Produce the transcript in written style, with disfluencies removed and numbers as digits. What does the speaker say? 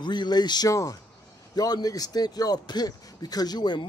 Relation. Y'all niggas think y'all pimp because you in.